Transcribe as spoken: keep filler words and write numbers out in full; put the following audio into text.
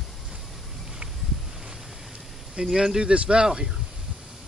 And you undo this valve here.